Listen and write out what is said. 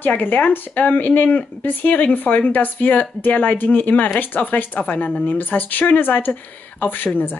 Ja gelernt in den bisherigen Folgen, dass wir derlei Dinge immer rechts auf rechts aufeinander nehmen. Das heißt, schöne Seite auf schöne Seite.